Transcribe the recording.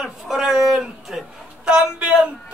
Frente. También.